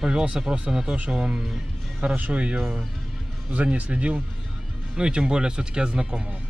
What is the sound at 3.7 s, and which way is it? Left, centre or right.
Speech, right.